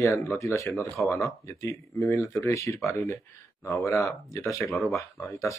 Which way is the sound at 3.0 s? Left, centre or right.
Left.